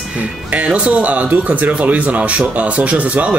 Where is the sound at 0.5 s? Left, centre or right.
Right.